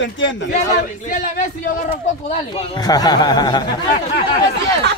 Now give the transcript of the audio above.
Entienda. Si es la vez y yo agarro coco, dale. Dale.